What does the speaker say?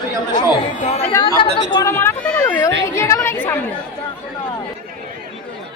আমরা সব আপনাদের বড় মারা কোথায় গেল রে? ও এগিয়ে গেল নাকি সামনে?